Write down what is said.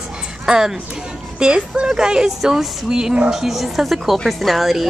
This little guy is so sweet and he just has a cool personality.